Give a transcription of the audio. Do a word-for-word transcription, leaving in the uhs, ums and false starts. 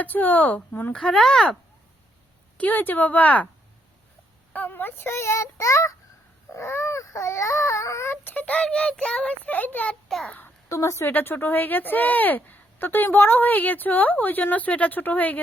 আছো? মন খারাপ? কি হয়েছে বাবা? আমার সোয়েটারটা হলো ছোট গেছে, আমার সোয়েটারটা। তোমার সোয়েটার ছোট হয়ে গেছে? তো তুমি বড় হয়ে গেছো, ওই জন্য সোয়েটার ছোট হয়ে গেছে।